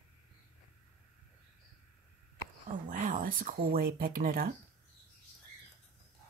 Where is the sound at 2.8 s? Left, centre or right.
Right.